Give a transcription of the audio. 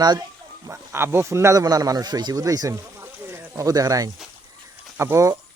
আবো ফুন্না জমানার মানুষ রইছে, বুঝ পাইছইন? ও দেখরাইন। আবো।